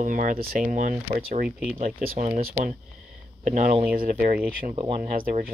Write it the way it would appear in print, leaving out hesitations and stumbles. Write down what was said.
Of them are the same one, where it's a repeat, like this one and this one. But not only is it a variation, but one has the original.